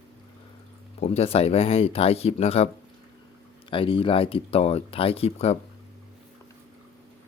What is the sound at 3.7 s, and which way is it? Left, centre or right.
Speech, centre.